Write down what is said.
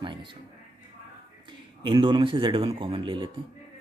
minus 1। इन दोनों में से z1 common ले लेते हैं।